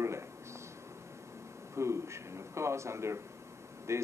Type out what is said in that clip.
Relax. Push. And of course, under this.